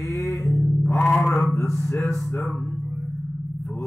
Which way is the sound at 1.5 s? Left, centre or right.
Left.